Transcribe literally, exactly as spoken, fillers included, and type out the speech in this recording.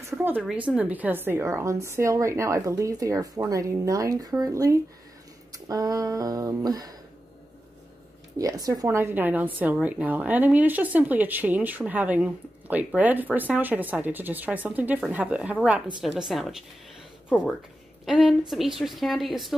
For no other reason than because they are on sale right now. I believe they are four ninety-nine currently. Um, yes, they're four ninety-nine on sale right now. And I mean, it's just simply a change from having white bread for a sandwich. I decided to just try something different, have a, have a wrap instead of a sandwich for work. And then some Easter's candy is still